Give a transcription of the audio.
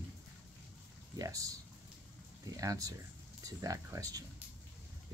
Yes, the answer to that question.